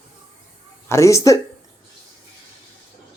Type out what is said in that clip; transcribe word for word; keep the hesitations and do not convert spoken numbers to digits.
अरे इस्त.